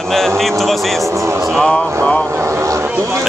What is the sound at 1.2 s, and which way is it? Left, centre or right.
Music, right.